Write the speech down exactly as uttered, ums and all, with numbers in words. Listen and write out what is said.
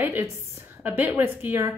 It's a bit riskier.